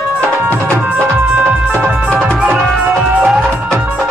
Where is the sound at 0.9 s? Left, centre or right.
Right.